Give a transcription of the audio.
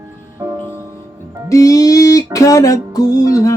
Di ka nagkulang.